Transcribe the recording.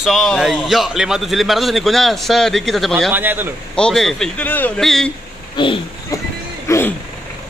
Lah iya, 57.500 negonya sedikit aja, Bang ya. Namanya itu loh. Oke. Itu loh. Pi.